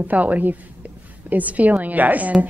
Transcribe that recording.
Felt what he is feeling. Yes. And